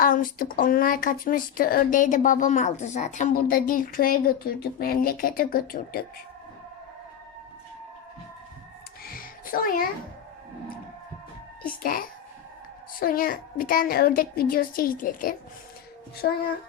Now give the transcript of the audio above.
Almıştık. Onlar kaçmıştı. Ördeği de babam aldı zaten. Burada değil, köye götürdük. Memlekete götürdük. Sonra bir tane ördek videosu izledim. Sonra.